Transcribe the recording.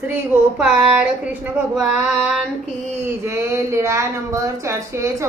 श्री गोपाळ कृष्ण भगवान की जय. लीळा नंबर 400.